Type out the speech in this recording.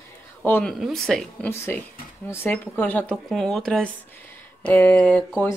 Ou não sei, não sei. Não sei porque eu já tô com outras coisas.